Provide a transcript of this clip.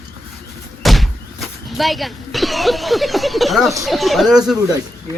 বাইগান। হ্যাঁ, ভালো ছবি উঠাই।